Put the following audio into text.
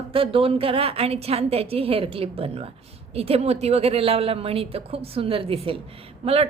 फक्त दोन करा आणि छान त्याची हेअर क्लिप बनवा. इथे मोती वगैरे लावला मणी तर खूप सुंदर दिसेल मला.